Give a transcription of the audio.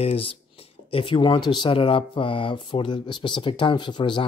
Is if you want to set it up for the specific time. So for example,